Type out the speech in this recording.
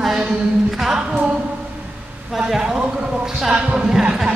Ein Capo, weil der auch geboxt hat und er kann.